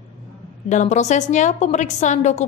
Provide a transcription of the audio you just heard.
Dalam prosesnya, pemeriksaan dokumen.